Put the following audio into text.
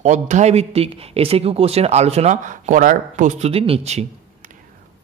অধ্যায়ভিত্তিক SAQ question আলোচনা করার প্রস্তুতি নিচ্ছি।